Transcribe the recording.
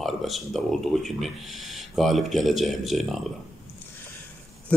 Müharibəsində olduğu kimi qalib gələcəyimizə inanıram.